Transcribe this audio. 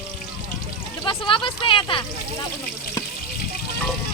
बसवा बसतंय आता.